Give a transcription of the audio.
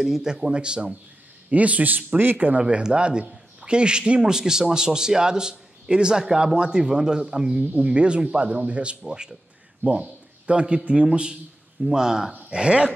Interconexão. Isso explica, na verdade, porque estímulos que são associados, eles acabam ativando o mesmo padrão de resposta. Bom, então aqui tínhamos uma